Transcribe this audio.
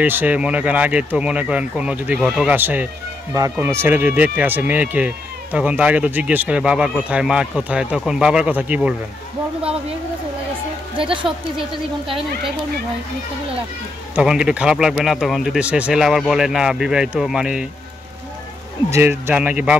এসে মনে করেন আগে তো মনে করেন কোনো যদি ঘটক আসে বা কোনো ছেলে যদি দেখতে আসে মেয়েকে, তখন তো আগে তো জিজ্ঞেস করে বাবা কোথায়, মা কোথায়, তখন বাবার কথা কি বলবেন? বলবো বাবা বিয়ে করে চলে গেছে, যেটা সত্যি যেটা জীবন কাহিনী ওইটাই বলবো ভাই, মিথ্যা বলে লাভ কি? তখন কি একটু খারাপ লাগবে না? তখন যদি সে ছেলে আবার বলে না বিবাহিত, মানে যে যার নাকি বাবা।